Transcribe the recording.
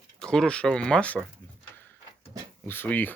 Хороша маса у своїх.